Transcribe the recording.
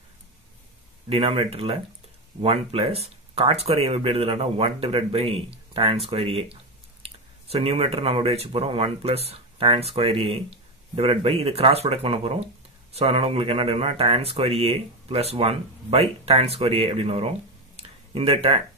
டினாமினேட்டரில் 1 plus cot square A எப்படி எழுதலாம்னா 1 divide by tan square A. So numerator நம்ம அப்படியே வச்சு போகிறோம், 1 plus tan square A divide by, இது கிராஸ் ப்ராடக்ட் பண்ண போகிறோம். ஸோ அதனால் உங்களுக்கு என்ன ஆகும்னா tan square A plus 1 by tan square A அப்படின்னு வரும். இந்த.